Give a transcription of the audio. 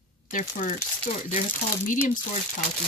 They're for store. They're called medium storage pouches.